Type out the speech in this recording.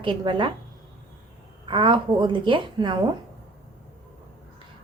ಹಾಕಿದ್ವಲ್ಲ, ಆ ಹೋಲ್ಗೆ ನಾವು.